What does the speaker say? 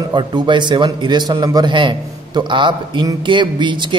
और 2/7 irrational number हैं, तो आप इनके बीच के